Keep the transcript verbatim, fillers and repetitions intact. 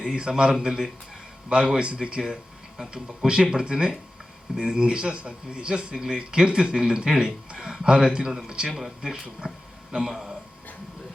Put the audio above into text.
ಈ ಸಮಾರಂಭದಲ್ಲಿ ಭಾಗವಹಿಸಿದ್ದಕ್ಕೆ ನಾನು ತುಂಬ ಖುಷಿ ಪಡ್ತೀನಿ. ಇದು ನಿಮ್ಗೆ ಯಶಸ್ಸು ಯಶಸ್ಸು ಸಿಗಲಿ, ಕೀರ್ತಿ ಸಿಗಲಿ ಅಂತ ಹೇಳಿ ಹಾರೈಸಿ. ನೋಡಿ, ನಮ್ಮ ಚೇಂಬರ್ ಅಧ್ಯಕ್ಷರು ನಮ್ಮ.